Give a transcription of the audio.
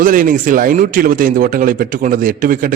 முதல் இன்னிங்ஸில் 575 ஓட்டங்களை பெற்றுக்கொண்டது 8 விக்கெட்.